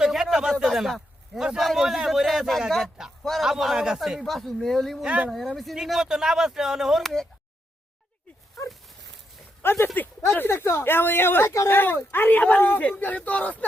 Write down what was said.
খেতটা বাঁচতে দে না। ময়লায় ভরে আছে গা খেতটা। আবো না গাছে। আমি বাসু মেলি মুন হ্যাঁ? বেড়া এর আমি চিনি না। ঠিক মতো না বাঁচলে অনে হর। এই কি দেখছো? এ ওই, এ ওই, এই কারে ওই? আরে আবার দিছে। ও, তুমি তোর।